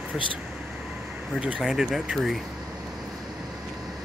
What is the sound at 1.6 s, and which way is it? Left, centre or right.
Speech, centre.